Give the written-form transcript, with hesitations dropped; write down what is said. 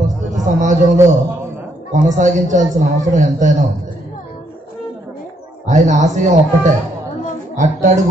ప్రస్తుత సమాజంలో కొనసాగించాల్సిన అవసరం ఎంతైనా ఉంది. ఆయన ఆశయం ఒక్కటే, అట్టడుగు.